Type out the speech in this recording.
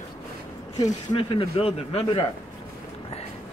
Team Smith in the building. Remember that.